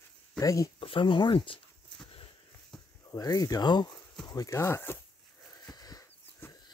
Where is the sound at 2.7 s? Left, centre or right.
Centre.